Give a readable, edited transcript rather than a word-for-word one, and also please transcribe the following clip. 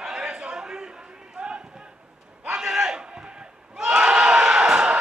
Άντε ρε!